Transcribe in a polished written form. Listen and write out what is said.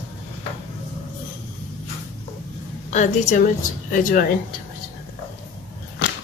आधी चम्मच अजवाइन।